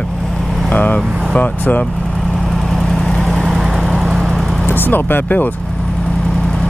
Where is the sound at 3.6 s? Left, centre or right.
Centre.